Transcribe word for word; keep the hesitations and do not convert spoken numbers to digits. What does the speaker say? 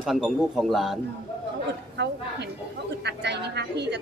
คัญของลูกของหลาน เขาอึดเขาเห็นเขาอึดอัดใจไหมคะที่จะ